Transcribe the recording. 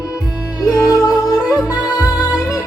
อยู่หรือตายไม่